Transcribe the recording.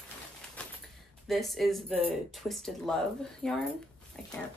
This is the Twisted Love yarn. I can't